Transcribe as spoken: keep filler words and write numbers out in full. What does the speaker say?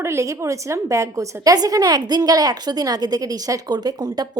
করে লেগে পড়েছিলাম ব্যাগ গোছাতে। যেখানে একদিন গেলে একশো দিন আগে থেকে ডিসাইড করবে কোনটা।